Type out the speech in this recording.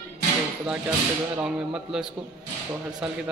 तो खुदा के वास्ते जो है रॉन्ग में मत लो इसको। तो हर साल की तरह।